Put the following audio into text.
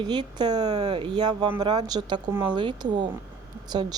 Привіт, я вам раджу таку молитву. Це.